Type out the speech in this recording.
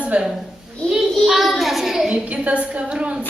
Назвемо? Нікіта Скаврон.